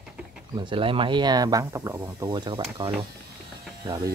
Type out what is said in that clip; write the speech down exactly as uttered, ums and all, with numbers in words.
Mình sẽ lấy máy bắn tốc độ vòng tua cho các bạn coi luôn. Rồi bây